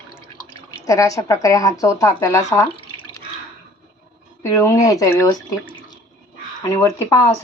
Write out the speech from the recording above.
तर अशा प्रकारे हा चौथा आपल्याला असा पिळून घ्यायचा आहे व्यवस्थित. आणि वरती पहा.